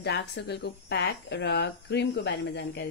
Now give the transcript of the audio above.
Dark सर्कलको pack र क्रिमको बारेमा जानकारी।